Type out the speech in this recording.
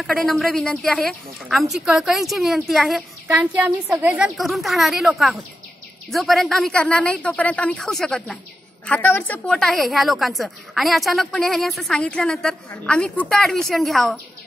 कडे नम्र विनंती आहे, आमची कळकळीची विनंती आहे, कारण की आम्ही सगळेजण करून खाणारे लोक आहोत. जोपर्यंत आम्ही करणार नाही तोपर्यंत आम्ही खाऊ शकत नाही. हातावरचं पोट आहे ह्या लोकांचं आणि अचानकपणे ह्यांनी असं सांगितल्यानंतर आम्ही कुठं ॲडमिशन घ्यावं?